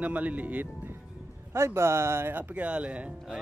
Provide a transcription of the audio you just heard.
Na maliliit. Hi, bye. Api kaya ale.